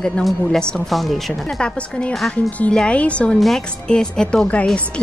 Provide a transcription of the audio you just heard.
Agad ng hulas tong foundation. Natapos ko na yung aking kilay. So, next is ito, guys.